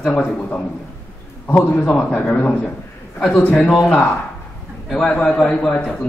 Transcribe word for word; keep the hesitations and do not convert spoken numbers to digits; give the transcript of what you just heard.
这样我是无同意啊。后阵欲创啥？徛起来欲创啥？爱做前锋啦！欸，我我我我食。